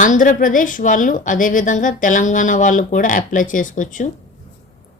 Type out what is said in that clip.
ఆంధ్రప్రదేశ్ వాళ్ళు, అదేవిధంగా తెలంగాణ వాళ్ళు కూడా అప్లై చేసుకోవచ్చు.